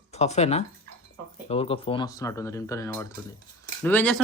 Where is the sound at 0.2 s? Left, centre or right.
Centre.